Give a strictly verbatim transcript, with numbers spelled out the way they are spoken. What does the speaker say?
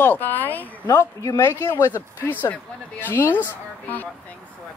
Buy? Nope, you make it with a piece of jeans.